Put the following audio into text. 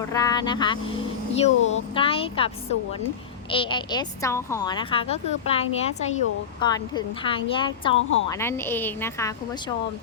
ราชนะคะ อยู่ใกล้กับศูนย์ AIS จอหอนะคะ ก็คือแปลงนี้จะอยู่ก่อนถึงทางแยกจอหอนั่นเองนะคะคุณผู้ชม